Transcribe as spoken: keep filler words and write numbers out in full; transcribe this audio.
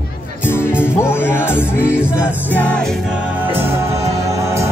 Moja zvizda sjajna.